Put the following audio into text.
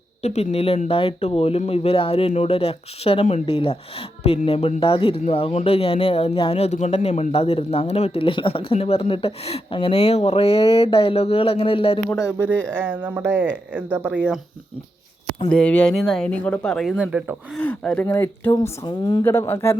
പിന്നിലുണ്ടായിട്ട് പോലും ഇവരാരും എന്നോട് ഒരക്ഷരം മിണ്ടിയില്ല, പിന്നെ മിണ്ടാതിരുന്നു. അതുകൊണ്ട് ഞാനും അതുകൊണ്ട് തന്നെ മിണ്ടാതിരുന്നു, അങ്ങനെ പറ്റില്ലല്ലോ അങ്ങനെ പറഞ്ഞിട്ട് അങ്ങനെ കുറേ ഡയലോഗുകൾ അങ്ങനെ എല്ലാവരും കൂടെ ഇവർ നമ്മുടെ എന്താ പറയുക ദേവയാനി നയനിയും കൂടെ പറയുന്നുണ്ട് കേട്ടോ. അവരിങ്ങനെ ഏറ്റവും സങ്കടം കാരണം.